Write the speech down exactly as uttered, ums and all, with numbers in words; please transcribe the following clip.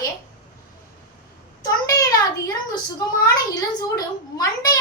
தொண்டையில் அது இறங்கு சுகமான இளஞ்சூடு மண்டை.